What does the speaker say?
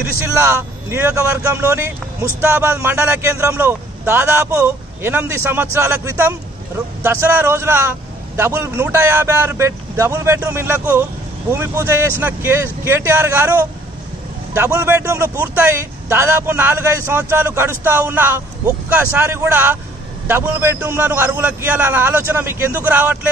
సిరిసిల్ల నియోజకవర్గంలోని ముస్తాబాద్ మండల కేంద్రంలో దాదాపు 8 సంవత్సరాల క్రితం దసరా రోజున 156 డబుల్ బెడ్రూమ్ ఇళ్లకు భూమి పూజ చేసిన కేటీఆర్ గారు డబుల్ బెడ్రూమ్లు పూర్తయి దాదాపు 4-5 సంవత్సరాలు గడుస్తా ఉన్న ఒక్కసారి కూడా డబుల్ బెడ్రూమ్లను అర్హులకు ఇవ్వాలన్న ఆలోచన మీకు ఎందుకు రావట్లేదు?